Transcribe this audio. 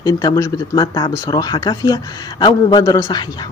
انت مش بتتمتع بصراحة كافية أو مبادرة صحيحة.